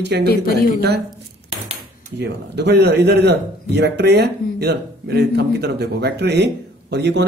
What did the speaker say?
का एंगल कितना है, थीटा है, ये वाला देखो इधर इधर इधर, ये वेक्टर ए है, इधर मेरे थंब की तरफ देखो वेक्टर ए, और ये कौन?